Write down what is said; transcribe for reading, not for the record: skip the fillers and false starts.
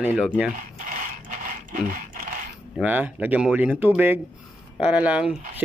Na yung loob niya. Diba? Lagyan mo uli ng tubig para lang.